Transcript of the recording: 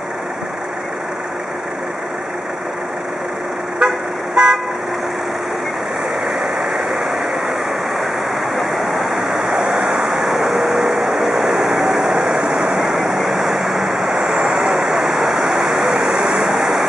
(no speech)